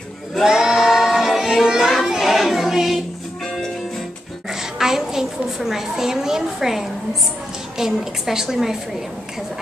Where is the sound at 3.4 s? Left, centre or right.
Centre.